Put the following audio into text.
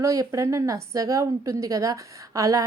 ఎప్పుడైనా నస్సగా ఉంటుంది కదా, అలా.